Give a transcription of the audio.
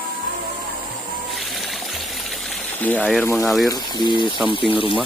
Ini air mengalir di samping rumah.